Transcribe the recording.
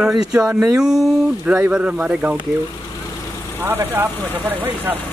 हरीश चौहान नहीं हूँ, ड्राइवर हमारे गांव के। आप।